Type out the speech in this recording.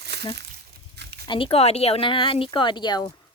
นะ อันนี้กอเดียวนะคะอันนี้กอเดียว